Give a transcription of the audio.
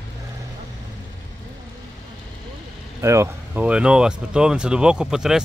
Evo, ovo je nova smrtovnica, duboko.